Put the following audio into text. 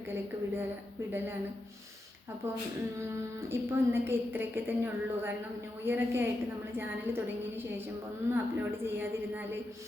അടുക്കലേക്ക് വിടലാണ്. അപ്പം ഇപ്പോൾ ഇന്നൊക്കെ ഇത്രയൊക്കെ തന്നെ ഉള്ളൂ. കാരണം ന്യൂ ഇയറൊക്കെ ആയിട്ട് നമ്മൾ ചാനൽ തുടങ്ങിയതിന് ശേഷം ഒന്നും അപ്ലോഡ് ചെയ്യാതിരുന്നാൽ.